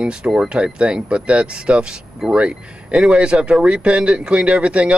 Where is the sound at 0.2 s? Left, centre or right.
Right.